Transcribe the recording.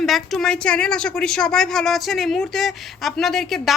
Back to my channel. আশা করি সবাই ভালো আছেন। এই মুহূর্তে আপনাদেরকে।